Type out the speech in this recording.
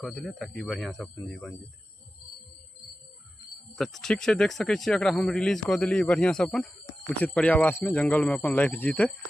कऽ देलियै ताकि बढ़िआँसँ अपन जीवन जीतै। तऽ ठीक छै, देख सकै छियै एकरा हम रिलीज कऽ देलियै, बढ़िआँसँ अपन उचित पर्यावासमे जङ्गलमे अपन लाइफ जीतै।